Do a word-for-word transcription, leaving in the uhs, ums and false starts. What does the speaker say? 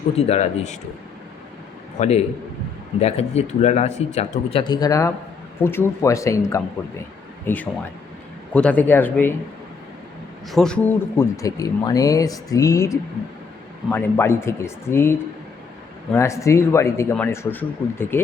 বৃহস্পতি দ্বারা দৃষ্ট। ফলে দেখা যাচ্ছে যে তুলা রাশির জাতক জাতিকারা প্রচুর পয়সা ইনকাম করবে এই সময়। কোথা থেকে আসবে? শ্বশুর কুল থেকে, মানে স্ত্রীর মানে বাড়ি থেকে, স্ত্রীর ওনার স্ত্রীর বাড়ি থেকে, মানে শ্বশুর কুল থেকে।